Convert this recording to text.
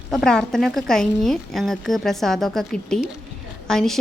അപ്പോൾ പ്രാർത്ഥനയൊക്കെ കഴിഞ്ഞ് ഞങ്ങൾക്ക് പ്രസാദമൊക്കെ കിട്ടി. അതിന്.